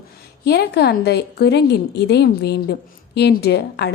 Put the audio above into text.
எனக்கு அந்த குரங்கின் இதயம் வேண்டும் என்று.